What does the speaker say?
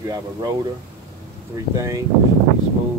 You have a rotor, three things, should be smooth.